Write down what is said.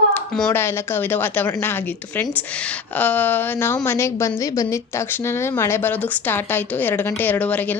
ಮೋಡ ಎಲ್ಲ ಕವಿದ ವಾತಾವರಣ ಆಗಿತ್ತು ಫ್ರೆಂಡ್ಸ್. ನಾವು ಮನೆಗೆ ಬಂದ್ವಿ. ಬಂದಿದ್ದ ತಕ್ಷಣವೇ ಮಳೆ ಬರೋದಕ್ಕೆ ಸ್ಟಾರ್ಟ್ ಆಯಿತು. 2 ಗಂಟೆ 2:30ಗೆಲ್ಲ.